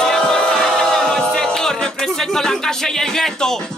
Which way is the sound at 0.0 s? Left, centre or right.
Centre.